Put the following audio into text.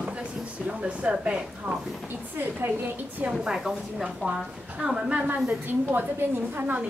最新使用的设备，好，一次可以炼1500公斤的花。那我们慢慢的经过这边，您看到。